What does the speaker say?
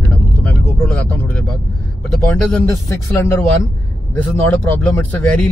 तो मैं भी GoPro लगाता हूँ थोड़ी देर बाद। But the point is, in this 6 cylinder one, this is not a problem. It's a very